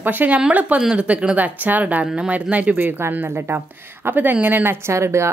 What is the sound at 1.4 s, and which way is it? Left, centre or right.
Speech, right.